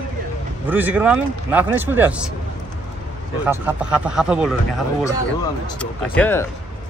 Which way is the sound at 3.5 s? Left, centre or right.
Centre.